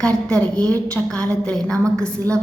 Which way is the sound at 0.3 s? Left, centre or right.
Centre.